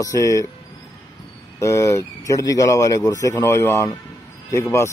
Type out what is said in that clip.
پاسے چڑھدی کلا والے گرسکھ نوجوان تے اک پاسے۔